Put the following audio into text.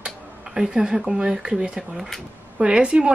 Ay, es que no sé cómo describir este color. Podría decir.